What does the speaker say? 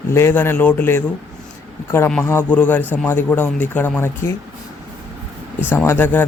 లేదనే లోటు లేదు. ఇక్కడ మహాగురు గారి సమాధి కూడా ఉంది. ఇక్కడ మనకి ఈ సమాధి దగ్గర.